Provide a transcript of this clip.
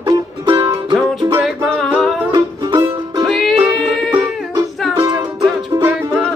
Don't you break my heart. Please don't you break my